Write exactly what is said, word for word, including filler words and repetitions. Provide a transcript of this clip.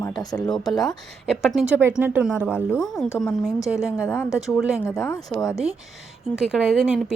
అసలు లోపల ఎప్పటి నుంచో పెట్టినట్టున్నారు వాళ్ళు, ఇంకా మనం ఏం చేయలేం కదా, అంత చూడలేం కదా. సో అది ఇంక ఇక్కడైతే నేను.